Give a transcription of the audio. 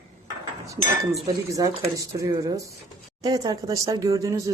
Şimdi akımızı da bir güzel karıştırıyoruz. Evet arkadaşlar, gördüğünüz